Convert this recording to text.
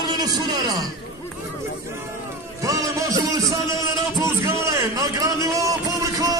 Sudara. Gale, možemo li sada jedan aplauz, Gale? Nagradimo ovo publiku!